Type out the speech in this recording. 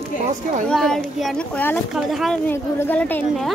ඔයාලට කියන්නේ ඔයාලත් කවදා හරි මේ ගුරගලට එන්න.